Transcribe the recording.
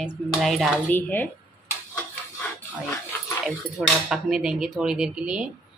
इसमें मलाई डाल दी है और इसे थोड़ा पकने देंगे थोड़ी देर के लिए।